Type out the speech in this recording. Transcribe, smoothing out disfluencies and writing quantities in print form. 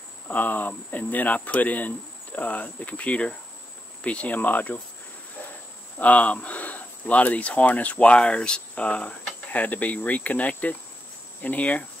And then I put in the computer PCM module. A lot of these harness wires had to be reconnected in here.